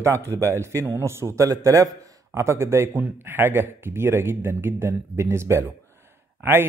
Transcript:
بتاعته تبقى 2500 و3000، أعتقد ده يكون حاجة كبيرة جدا جدا بالنسبة له. عايز.